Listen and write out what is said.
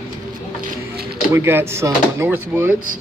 We got some Northwoods.